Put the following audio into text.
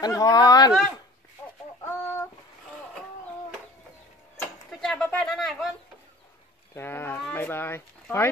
มันฮ้อน ทุจ้า บ๊ายบายนะนายก่อน จ้า บ๊ายบาย